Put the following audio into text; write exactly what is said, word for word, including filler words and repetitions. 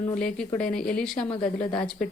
లేఖికుడైన Elishama గదిలో దాచిపెట్టి.